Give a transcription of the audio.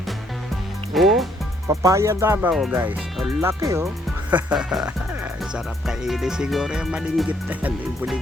Oh, papaya Davao, guys. Ang laki oh. Sarap kainin siguro yung malinggit na yan. Yung.